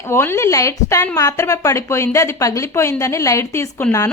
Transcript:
Only light stand మాత్రమే పడిపోయింది, అది పగిలిపోయిందని లైట్ తీసుకున్నాను.